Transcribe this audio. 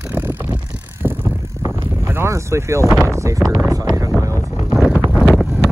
I'd honestly feel a lot safer if I had my old four-wheeler.